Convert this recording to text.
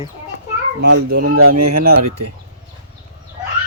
মাল ধরুন যে আমি এখানে বাড়িতে।